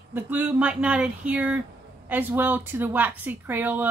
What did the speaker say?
The glue might not adhere as well to the waxy Crayola.